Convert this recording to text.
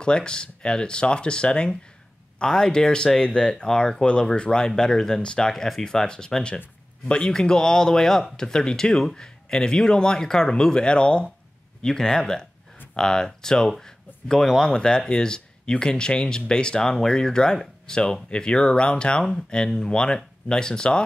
clicks at its softest setting, I dare say that our coilovers ride better than stock FE5 suspension. But you can go all the way up to 32, and if you don't want your car to move at all, you can have that. So going along with that is you can change based on where you're driving. So if you're around town and want it nice and soft,